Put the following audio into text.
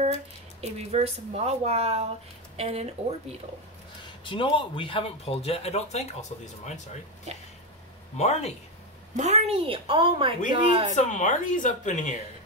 A reverse Mawile, and an Orbeetle. Do you know what we haven't pulled yet? I don't think. Also, these are mine, sorry. Yeah. Marnie. Marnie! Oh my god. We need some Marnies up in here.